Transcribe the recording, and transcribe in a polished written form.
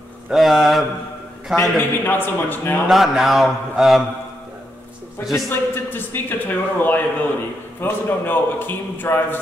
Kind of. Maybe not so much now. Not now. But just like to speak to Toyota reliability, for those who don't know, Akeem drives